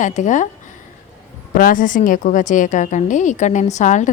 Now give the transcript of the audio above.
అతిగా ప్రాసెసింగ్ ఎక్కువగా చేయకాకండి. ఇక్కడ నేను సాల్ట్.